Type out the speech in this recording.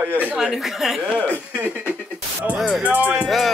Look at my new cut. Yeah. Yeah.